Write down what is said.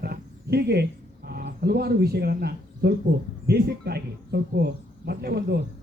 ಹೀಗೆ ಹಲವಾರು ವಿಷಯಗಳನ್ನು ಸ್ವಲ್ಪ ಬೇಸಿಕ್ ಆಗಿ ಸ್ವಲ್ಪ ಮೊದಲೇ ಒಂದು.